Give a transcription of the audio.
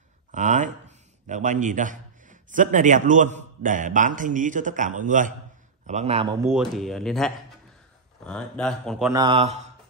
Đấy, các bác nhìn đây, rất là đẹp luôn, để bán thanh lý cho tất cả mọi người. Bác nào mà mua thì liên hệ. Đấy, đây còn con.